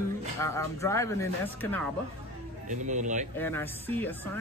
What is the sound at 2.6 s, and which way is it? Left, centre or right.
Speech, centre.